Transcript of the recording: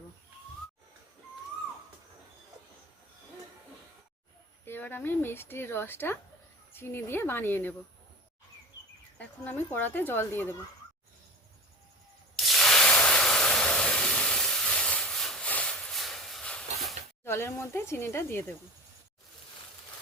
এবার আমি মিষ্টির রসটা চিনি দিয়ে বানিয়ে নেব। এখন আমি কড়াতে জল দিয়ে দেব। জলের মধ্যে চিনিটা দিয়ে দেব।